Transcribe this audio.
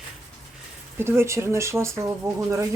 Під вечір знайшла, слава Богу, на районі.